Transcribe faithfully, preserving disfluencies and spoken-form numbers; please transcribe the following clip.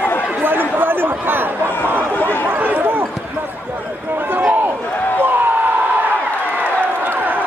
Anim, anim.